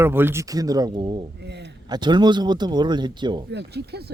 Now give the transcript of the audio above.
벌 지키느라고. 예. 아, 젊어서부터 벌을 했죠. 예, 지켰어요.